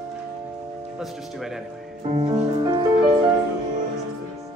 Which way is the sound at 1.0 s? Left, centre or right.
Centre.